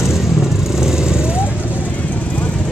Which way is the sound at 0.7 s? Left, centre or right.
Centre.